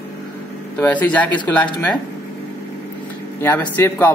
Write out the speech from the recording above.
तो वैसे ही जाके इसको लास्ट में यहाँ पे सेव का।